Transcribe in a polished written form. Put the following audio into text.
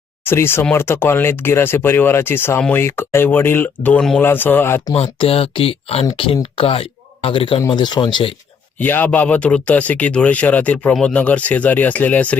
श्री समर्थ कॉलनीत गिरासे परिवाराची सामूहिक आईवडील दोन मुलांसह आत्महत्या की आणखीन काय, नागरिकांमध्ये संशय. याबाबत वृत्त असे की धुळे शहरातील प्रमोदनगर शेजारी असलेल्या श्री.